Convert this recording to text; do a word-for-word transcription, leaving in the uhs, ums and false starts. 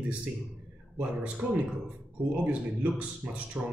This scene, while Raskolnikov, who obviously looks much stronger.